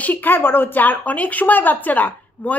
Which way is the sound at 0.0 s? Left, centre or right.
Left.